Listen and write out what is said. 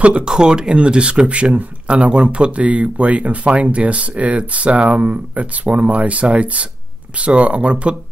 Put the code in the description, and I'm going to put the where you can find this. It's one of my sites, so I'm going to put